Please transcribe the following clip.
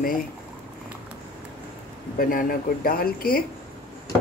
में बनाना को डाल के।